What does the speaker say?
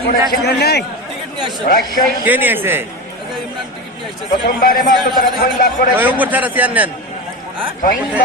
করেছেন রাজশাহী। কে নিয়ে এসে? প্রথমবারের মতো তারা থ্রোয়িং লাভ করেছে। ওই উপর ছাড়া চেয়ার নেন। থ্রোয়িং।